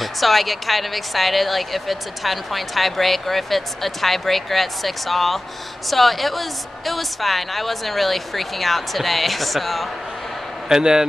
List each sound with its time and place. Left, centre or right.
0.0 s a woman's voice: centre
10.7 s a man's voice: centre